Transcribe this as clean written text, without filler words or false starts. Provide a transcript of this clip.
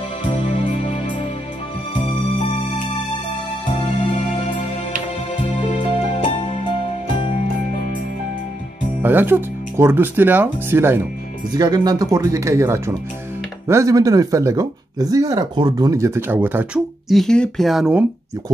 አያችሁት? Chord ኡ still C ላይ ነው። እዚህ ጋር ግን እናንተ chord እየቀያየራችሁ ነው። ስለዚህ ምንድን ነው የሚፈለገው? እዚህ ጋር chord ኡን እየተጫወታችሁ ይሄ ፒያኖም።